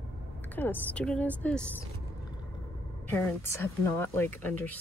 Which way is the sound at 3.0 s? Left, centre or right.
Centre.